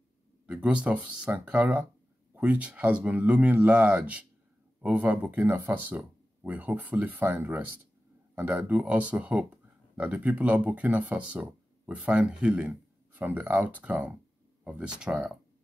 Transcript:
The ghost of Sankara, which has been looming large over Burkina Faso, will hopefully find rest. And I do also hope that the people of Burkina Faso will find healing from the outcome of this trial.